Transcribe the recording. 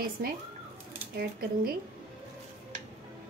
इसमें ऐड करूँगी।